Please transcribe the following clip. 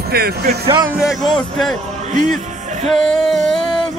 Specialne goste iz.